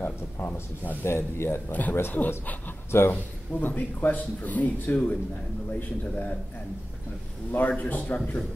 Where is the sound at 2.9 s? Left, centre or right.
Left.